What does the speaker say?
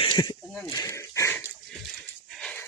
Tenan.